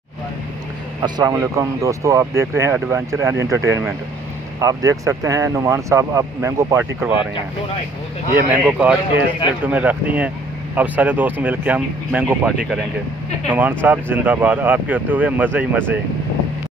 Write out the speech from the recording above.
अस्सलाम वालेकुम दोस्तों, आप देख रहे हैं adventure and entertainment. आप देख सकते हैं नुमान साहब अब मैंगो पार्टी करवा रहे हैं। ये मैंगो काट के प्लेटों में रख दी हैं। अब सारे दोस्त मिल के हम मैंगो पार्टी करेंगे। नुमान साहब जिंदाबाद, आपके होते हुए मज़े ही मज़े।